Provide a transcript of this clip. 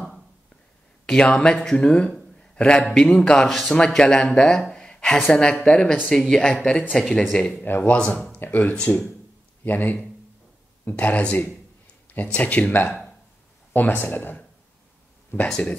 Qiyamət günü Rəbbinin qarşısına gələndə həsənətləri və seyyiətləri çəkiləcək. Vazn, yəni ölçü, yəni tərəzi, yəni çəkilmə, o məsələdən bəhs edəcək.